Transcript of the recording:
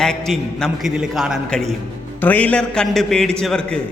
Acting നമുക്കിതിൽ കാണാൻ കഴിയും. ട്രെയിലർ കണ്ട് പേടിച്ചവർക്ക്